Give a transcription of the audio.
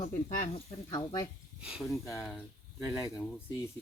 เป็นผ้าเพิ่นเฒ่าไป เพิ่นก็ไล่ๆกัน40